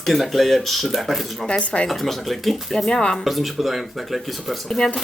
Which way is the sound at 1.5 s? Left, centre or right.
Left.